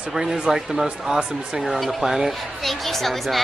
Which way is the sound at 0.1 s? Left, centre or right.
Centre.